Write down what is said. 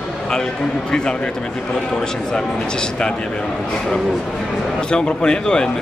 Utilizzando direttamente il produttore senza necessità di avere un computer a bordo. Stiamo proponendo è il